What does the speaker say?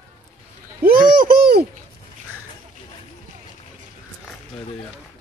Woohoo!